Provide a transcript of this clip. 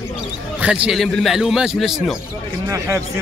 بخلتي عليهم بالمعلومات ولا شنو؟ كنا حابسين.